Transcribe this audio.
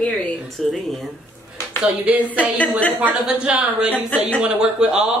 Period. Until then. So you didn't say you was part of a genre. You said you want to work with all